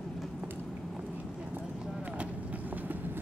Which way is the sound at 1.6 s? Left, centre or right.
Centre.